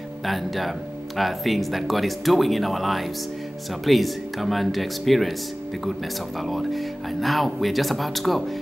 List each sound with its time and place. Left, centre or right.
0.2 s speech: centre
6.4 s speech: centre